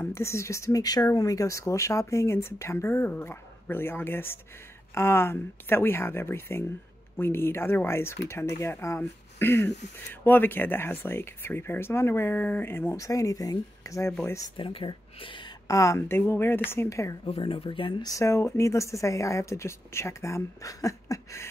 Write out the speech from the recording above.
This is just to make sure when we go school shopping in September, or really August, that we have everything we need. Otherwise, we tend to get, we'll have a kid that has like 3 pairs of underwear and won't say anything because I have boys, they don't care. They will wear the same pair over and over again. So needless to say, I have to just check them.